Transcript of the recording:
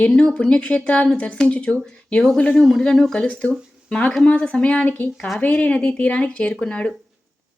ఎన్నో పుణ్యక్షేత్రాలను దర్శించుచు యోగులను మునులను కలుస్తూ మాఘమాస సమయానికి కావేరీ నదీ తీరానికి చేరుకున్నాడు.